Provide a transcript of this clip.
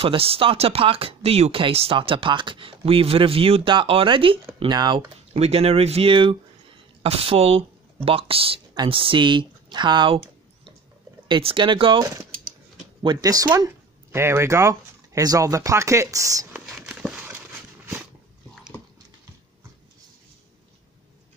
For the starter pack, the UK starter pack. We've reviewed that already. Now we're going to review a full box and see how it's gonna go with this one. Here we go. Here's all the packets.